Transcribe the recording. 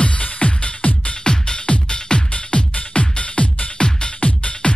(no speech)